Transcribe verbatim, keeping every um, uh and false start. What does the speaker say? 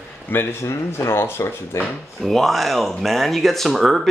Medicines and all sorts of things. Wild, man. You got some herb.